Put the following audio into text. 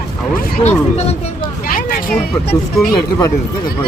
ಅವ್ರು school school letter pad ಇರುತ್ತೆ ಕರ್ಕೊಂಡು.